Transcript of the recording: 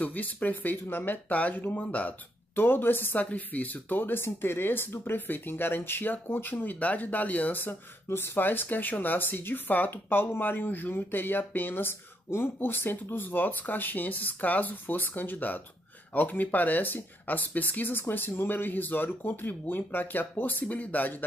Vice-prefeito na metade do mandato. Todo esse sacrifício, todo esse interesse do prefeito em garantir a continuidade da aliança nos faz questionar se, de fato, Paulo Marinho Júnior teria apenas 1% dos votos caxienses caso fosse candidato. Ao que me parece, as pesquisas com esse número irrisório contribuem para que a possibilidade da